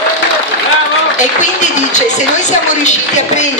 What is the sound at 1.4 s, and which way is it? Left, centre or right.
A woman's voice, left.